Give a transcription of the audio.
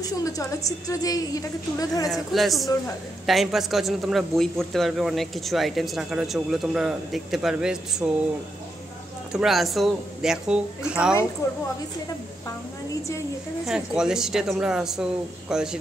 সুন্দর চলচ্চিত্র যে ইয়েটাকে তুলে ধরেছে খুব সুন্দরভাবে। টাইম পাস করার জন্য তোমরা বই পড়তে পারবে, অনেক কিছু আইটেমস রাখা রয়েছে, ওগুলো তোমরা দেখতে পারবে। সো তোমরা আসো, দেখো, খাও। করবো অবভিয়াসলি এটা বাঙালি যে ইয়েটা রয়েছে। হ্যাঁ, কলেজ স্ট্রিটে তোমরা আসো, কলেজ।